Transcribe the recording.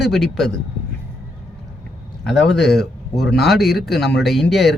பிடிப்பது, அதாவது ஒரு நாடு இருக்குது, நம்மளுடைய இந்தியா.